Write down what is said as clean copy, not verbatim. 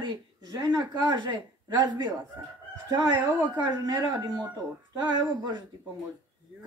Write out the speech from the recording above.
Žena kaže, razbila se. Šta je ovo, kaže, ne radi motor. Šta je ovo, Bože ti pomozi.